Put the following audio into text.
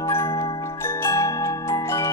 (no speech)